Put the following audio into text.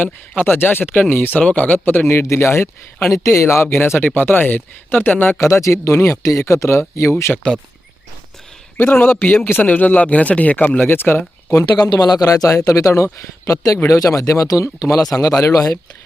आता ज्या शेतकऱ्यांनी सर्व कागदपत्रे नीट दिली आहेत आणि ते लाभ घेण्यासाठी पात्र आहेत, तर त्यांना कदाचित दोन्ही हप्ते एकत्र येऊ शकतात. मित्रांनो, आता PM किसान योजनेचा लाभ घेण्यासाठी हे काम लगेच करा. कोणतं काम तुम्हाला करायचं आहे? तर मित्रांनो, प्रत्येक व्हिडिओच्या माध्यमातून तुम्हाला सांगत आलेलो आहे.